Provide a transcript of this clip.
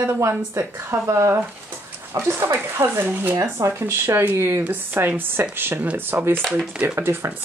They're the ones that cover. I've just got my cousin here so I can show you the same section. It's obviously a different